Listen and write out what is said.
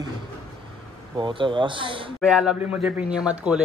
बहुत है बस। यार लवली मुझे पीनी है, मत खोले।